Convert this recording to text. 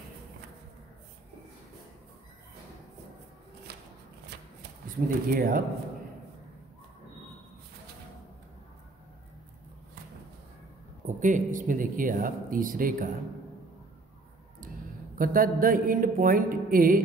इसमें देखिए आप, ओके, इसमें देखिए आप तीसरे का कहता है the end point A.